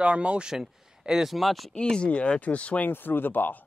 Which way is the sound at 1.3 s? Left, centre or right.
Centre.